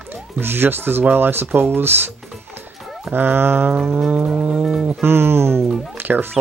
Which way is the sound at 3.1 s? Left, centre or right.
Right.